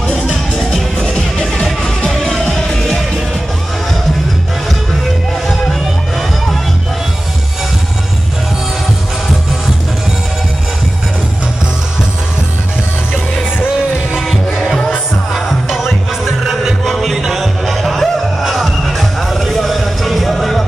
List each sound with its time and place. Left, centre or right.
0.3 s music: centre
0.9 s music: centre
5.5 s music: centre
13.1 s music: left
14.2 s music: centre